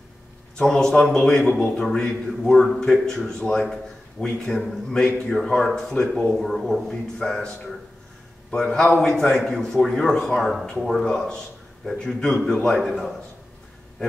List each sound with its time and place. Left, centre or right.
0.6 s speech: centre
8.5 s speech: centre